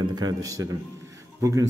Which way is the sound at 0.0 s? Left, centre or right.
Centre.